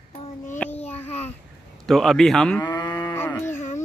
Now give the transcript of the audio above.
तो अभी हम।